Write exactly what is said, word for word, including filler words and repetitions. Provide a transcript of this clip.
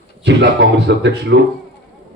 జిల్లా కాంగ్రెస్ అధ్యక్షులు.